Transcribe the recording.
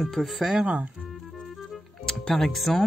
On peut faire, par exemple,